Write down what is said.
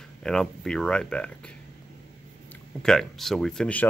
And I'll be right back. Okay, so we finished out.